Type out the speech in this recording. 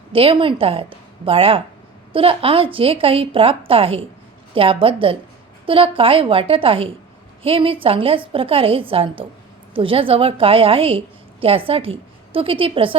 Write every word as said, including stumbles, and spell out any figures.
देव म्हणतात, बाळा, तुला आज जे काही प्राप्त आहे त्याबद्दल तुला काय वाटत आहे हे मी चांगल्याच प्रकारे जाणतो. तुझ्याजवळ काय आहे त्यासाठी तू किती प्रसन्न.